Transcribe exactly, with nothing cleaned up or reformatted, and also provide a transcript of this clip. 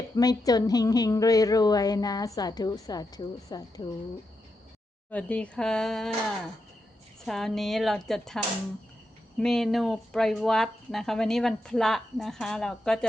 ไม่จนเฮงเฮงรวยรวยๆนะ สาธุ สาธุ สาธุ สวัสดีค่ะ เช้านี้เราจะทำเมนูไปวัดนะคะ วันนี้วันพระนะคะ เราก็จะ